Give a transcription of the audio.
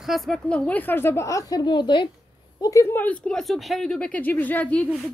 خاص تبارك الله هو اللي خارج دابا آخر موديل. وكيف ما عودتكم اثوب حرير دابا كتجيب الجديد.